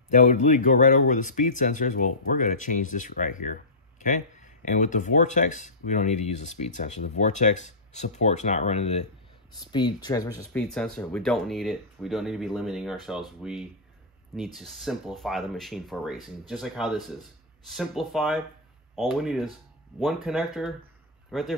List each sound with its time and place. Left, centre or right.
0.1 s speech: centre